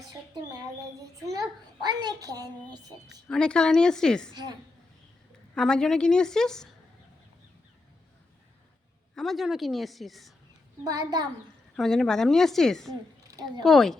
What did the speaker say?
সত্যি মেলা দিয়েছিল, অনেক খেয়ে নিয়ে এসেছি। অনেক খেলা নিয়ে এসছিস? হ্যাঁ। আমার জন্য কি নিয়ে এসছিস? আমার জন্য কি নিয়ে এসছিস? বাদাম। আমার জন্য বাদাম নিয়ে এসছিস? হুম। কই?